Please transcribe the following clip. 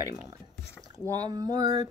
Ready moment. One more.